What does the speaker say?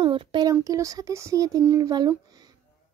Pero aunque lo saque, sigue teniendo el balón.